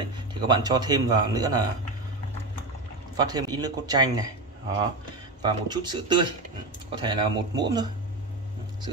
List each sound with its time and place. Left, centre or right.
0.0 s speech: centre
3.2 s speech: centre
5.4 s speech: centre